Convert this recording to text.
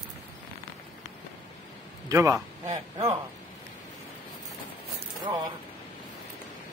Giovà. No. No.